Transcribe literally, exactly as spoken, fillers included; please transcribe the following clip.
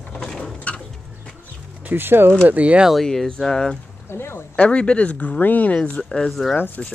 To show that the alley is uh, An alley. every bit as green as, as the rest of